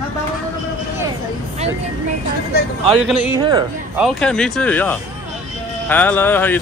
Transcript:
I need my coffee. Are you gonna eat here? Yeah. Okay, me too, yeah. Hello, how you